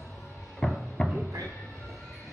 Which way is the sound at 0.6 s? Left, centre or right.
Centre.